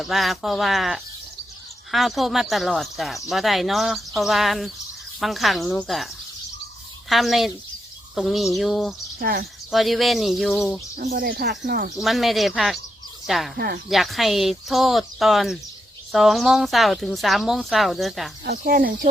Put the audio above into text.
ว่าเพราะว่า ห้าวโทรมาตลอดกะบ่ได้เนาะเพราะว่า บางครั้งหนูกะ ทำใน ตรงนี้อยู่ ค่ะ บริเวณนี้อยู่ มันบ่ได้พักเนาะ มันไม่ได้พักจ้ะ ค่ะ อยากให้โทษตอน2 โมงเช้าถึง3 โมงเช้าเด้อจ้ะ เอาแค่1 ชั่ว